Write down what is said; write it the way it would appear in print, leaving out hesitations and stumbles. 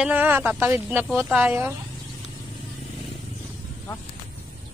Ayan na nga, tatawid na po tayo. Ha?